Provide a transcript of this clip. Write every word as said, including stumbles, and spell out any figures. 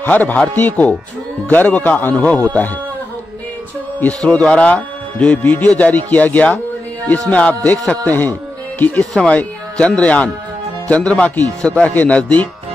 हर भारतीय को गर्व का अनुभव होता है। इसरो द्वारा जो ये वीडियो जारी किया गया, इसमें आप देख सकते हैं कि इस समय चंद्रयान चंद्रमा की सतह के नजदीक।